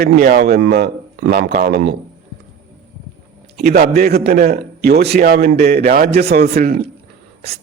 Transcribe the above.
എന്ന് നാം കാണുന്നു. ഇത് അദ്ദേഹത്തിന് യോശിയാവിന്റെ രാജ്യസദസ്സിൽ.